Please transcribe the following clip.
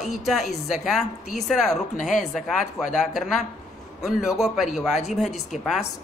ईता ज़कात, तीसरा रुकन है ज़कात को अदा करना। उन लोगों पर यह वाजिब है जिसके पास।